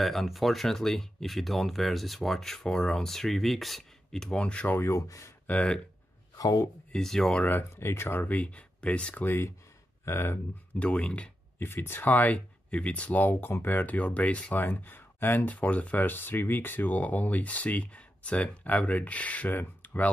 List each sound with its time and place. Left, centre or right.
0.0 s speech: centre
4.7 s speech: left
5.5 s speech: centre
6.3 s speech: left
6.9 s speech: centre
7.7 s speech: left
10.7 s speech: centre
11.6 s speech: left